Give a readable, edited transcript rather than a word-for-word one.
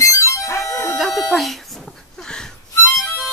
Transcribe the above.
Куда ты полез?